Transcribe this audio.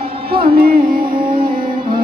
त्वमेव.